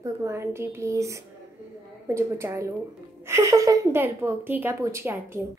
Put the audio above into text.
भगवान जी प्लीज़ मुझे बचा लो। डरपोक, ठीक है पूछ के आती हूँ।